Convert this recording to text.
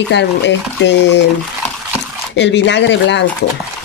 El vinagre blanco.